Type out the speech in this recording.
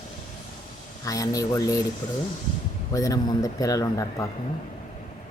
ఆ అన్నయ్య కూడా లేడు ఇప్పుడు. వదినమ్మ ఉంది, పిల్లలు ఉండారు పాపం.